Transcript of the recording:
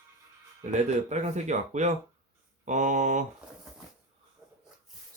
Red 빨간색이 왔고요.